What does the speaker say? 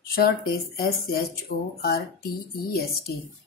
Shortest, SHORTEST.